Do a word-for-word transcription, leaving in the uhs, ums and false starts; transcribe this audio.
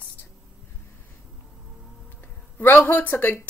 Rojo took a